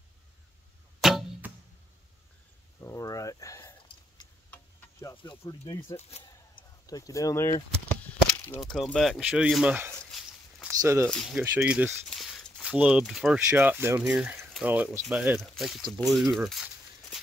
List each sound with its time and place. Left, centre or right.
1.0 s arrow: centre
2.8 s a sound: centre
5.0 s speech: left
8.5 s speech: centre
11.1 s speech: centre
16.4 s a sound: centre